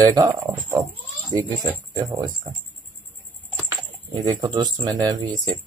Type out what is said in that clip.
जाएगा और आप देख भी सकते हो इसका। ये देखो दोस्तों, मैंने अभी इसे